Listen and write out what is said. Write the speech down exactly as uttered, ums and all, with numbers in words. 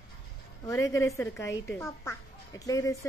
ఎవరు ఎగరేస్తారు కైట్? ఎట్లా ఎగరేస్తారు?